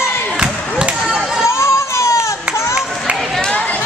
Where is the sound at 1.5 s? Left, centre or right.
Left.